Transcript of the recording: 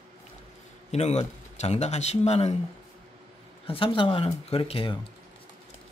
이런 거 장당 한 10만원, 한 3, 4만원 그렇게 해요.